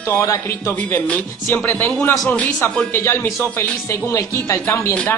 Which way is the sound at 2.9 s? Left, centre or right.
Left.